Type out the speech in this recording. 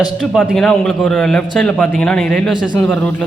Just பார்த்தீங்கன்னா உங்களுக்கு ஒரு லெஃப்ட் சைடில் பார்த்தீங்கன்னா நீங்கள் ரயில்வே ஸ்டேஷன் வர ரூட்டில்.